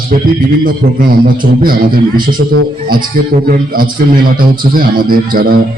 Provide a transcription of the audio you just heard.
ব্যাপী বিভিন্ন প্রোগ্রাম আমরা চলবে। আমাদের বিশেষত আজকের প্রোগ্রাম, আজকের মেলাটা হচ্ছে যে আমাদের যারা